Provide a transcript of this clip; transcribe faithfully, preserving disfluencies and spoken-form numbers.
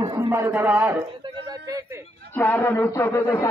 सीमा रेखा बाहर। चार रन इस चौके के साथ।